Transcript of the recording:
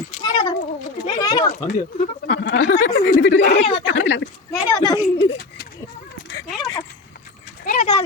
നേരെ വെക്കാം. നേരെ വെക്കാം. നേരെ വെക്കാം. നേരെ വെക്കാം. നേരെ വെക്കാം.